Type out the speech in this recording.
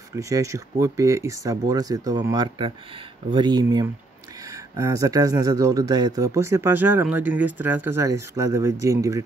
Включающих Поппея из собора Святого Марка в Риме, заказанные задолго до этого. После пожара многие инвесторы отказались вкладывать деньги в